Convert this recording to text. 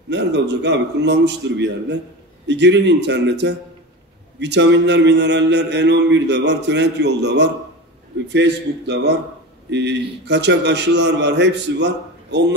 Nerede olacak abi? Kullanmıştır bir yerde. Girin internete. Vitaminler, mineraller N11'de var, Trendyol'da var, Facebook'ta var, kaçak aşılar var, hepsi var. Onlar